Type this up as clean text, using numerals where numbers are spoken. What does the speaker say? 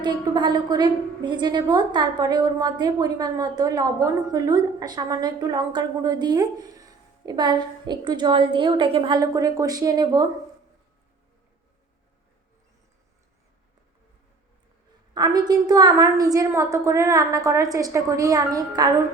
একটু ভালো করে ভেজে নেব। তারপরে ওর মধ্যে পরিমাণ মতো লবণ, হলুদ আর সামান্য একটু লঙ্কার গুঁড়ো দিয়ে এবার একটু জল দিয়ে ওটাকে ভালো করে কষিয়ে নেব। আমি কিন্তু আমার নিজের মতো করে রান্না করার চেষ্টা করি, আমি কারোর।